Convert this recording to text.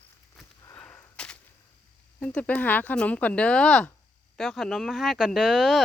ฉันจะไปหาขนมก่อนเด้อ ไปเอาขนมมาให้ก่อนเด้อ